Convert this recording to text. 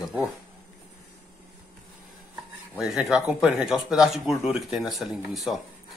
Boa. Olha, gente, vai acompanhando, gente. Olha os pedaços de gordura que tem nessa linguiça, ó.